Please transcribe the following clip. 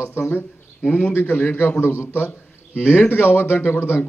వాస్తవమే. మున్ముందు ఇంకా లేట్ కాకుండా చూస్తా, లేట్ కావద్దంటే కూడా దానికి.